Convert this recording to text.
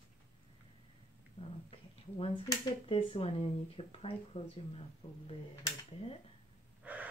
Okay, once we get this one in, you could probably close your mouth a little bit.